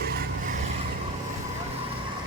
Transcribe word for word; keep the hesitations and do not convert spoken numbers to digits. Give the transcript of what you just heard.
(no speech)